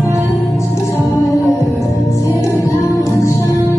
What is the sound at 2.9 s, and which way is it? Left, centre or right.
Music, left.